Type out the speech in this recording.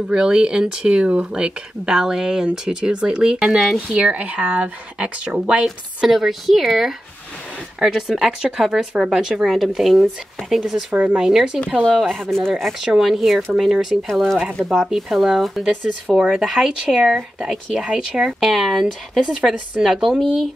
Really into like ballet and tutus lately. And then here I have extra wipes. And over here are just some extra covers for a bunch of random things. I think this is for my nursing pillow. I have another extra one here for my nursing pillow. I have the Boppy pillow. This is for the high chair, the IKEA high chair. And this is for the Snuggle Me.